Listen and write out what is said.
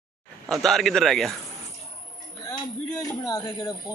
अवतार किधर रह गया? वीडियो बना के।